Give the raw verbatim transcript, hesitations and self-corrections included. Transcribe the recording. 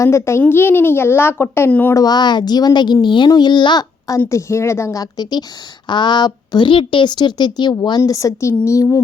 ಒಂದು ತಂಗಿ ನಿನಗೆಲ್ಲ ಕೊಟ್ಟೆ ನೋಡುವ, ಜೀವನದಾಗ ಇನ್ನೇನು ಇಲ್ಲ ಅಂತ ಹೇಳ್ದಂಗೆ ಆಗ್ತೈತಿ. ಆ ಬರೀ ಟೇಸ್ಟ್ ಇರ್ತೈತಿ. ಒಂದು ಸತಿ ನೀವು.